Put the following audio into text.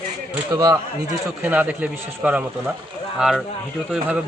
হয়তোবা নিজে চোখে না দেখলে বিশ্বাস করার মতো না। আর ভিডিও তো ওইভাবে।